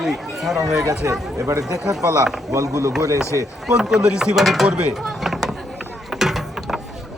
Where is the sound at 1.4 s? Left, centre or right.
Right.